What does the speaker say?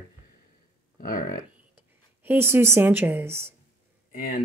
All right. Jesus Sanchez. And